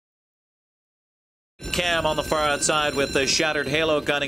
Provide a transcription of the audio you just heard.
Cam on the far outside with the Shattered Halo gunning.